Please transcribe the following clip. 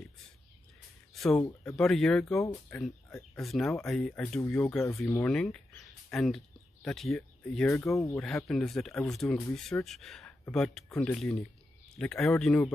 So about a year ago, and as now, I do yoga every morning. And that year ago, what happened is that I was doing research about Kundalini. Like, I already knew.